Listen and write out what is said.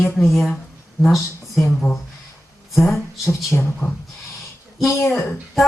Об'єднує наш символ. Це Шевченко. І